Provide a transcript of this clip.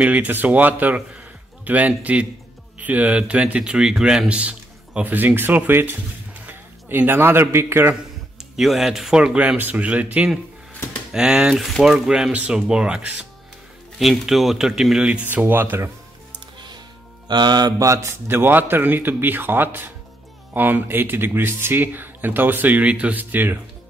Milliliters of water, 23 grams of zinc sulfate. In another beaker you add 4 grams of gelatin and 4 grams of borax into 30 milliliters of water. But the water need to be hot on 80 degrees C, and also you need to stir.